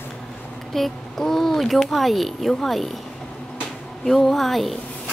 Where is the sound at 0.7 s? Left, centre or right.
Centre.